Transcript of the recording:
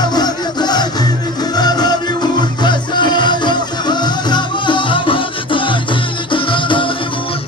(no speech)